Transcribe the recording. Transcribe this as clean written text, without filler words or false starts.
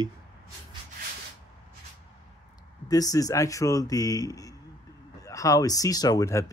This is actually how a Seastar would have